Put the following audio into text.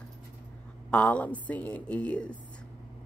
All I'm seeing is